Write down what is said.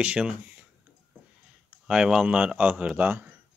Kışın hayvanlar ahırda.